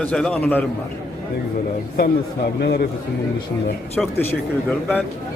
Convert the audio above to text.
Özel anılarım var. Ne güzel abi. Sen nasılsın abi? Neler yapıyorsun bunun dışında? Çok teşekkür ediyorum. Ben